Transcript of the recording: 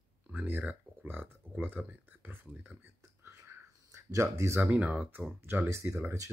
In maniera oculata, oculatamente, approfonditamente. Già disaminato, già allestita la recinzione.